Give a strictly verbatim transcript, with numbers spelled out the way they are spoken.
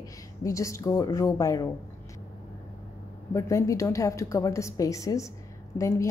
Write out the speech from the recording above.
We just go row by row. But when we don't have to cover the spaces, then we